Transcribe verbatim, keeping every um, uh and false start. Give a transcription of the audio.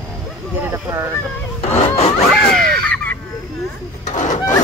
Get it up her.